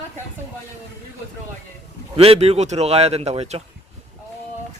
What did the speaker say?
대각선 방향으로 밀고 들어가게. 왜 밀고 들어가야 된다고 했죠?